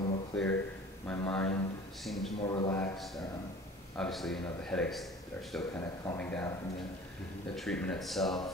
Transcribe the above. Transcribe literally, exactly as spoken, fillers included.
More clear. My mind seems more relaxed. Um, obviously, you know, the headaches are still kind of calming down from the, Mm-hmm. the treatment itself.